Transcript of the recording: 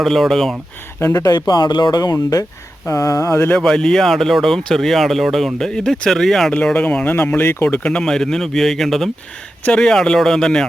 ആടലോടകമാണ്. രണ്ട് ടൈപ്പ് ആടലോടകമുണ്ട്. അതിലെ വലിയ ആടലോടകം ചെറിയ ആടലോടകമുണ്ട്. ഇത് ചെറിയ ആടലോടകമാണ്. നമ്മൾ ഈ കൊടുക്കേണ്ട മരുന്നിന് ഉപയോഗിക്കേണ്ടതും ചെറിയ ആടലോടകം തന്നെയാണ്.